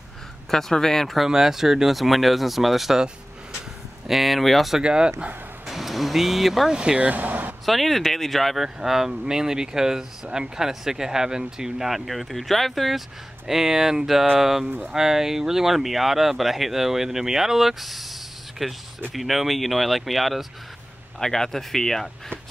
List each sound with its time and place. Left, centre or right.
0.5 s speech: centre
1.3 s speech: centre
4.1 s speech: centre
4.8 s speech: centre
5.7 s speech: centre
6.7 s speech: centre; by 7.5 s right
7.6 s speech: centre
8.6 s speech: centre